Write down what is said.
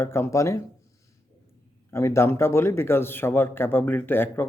কোম্পানির। আমি দামটা বলি because সবার ক্যাপাবিলিটি তো একরকম।